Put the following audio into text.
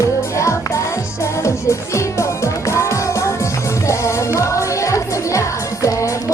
Я вперше в житті покохала. Це моя земля, це.